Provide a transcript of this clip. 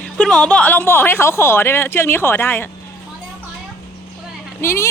คุณหมอบอกลองบอกให้เขาขอได้ไหมเชือกนี้ขอได้ค่ะ นี่นี่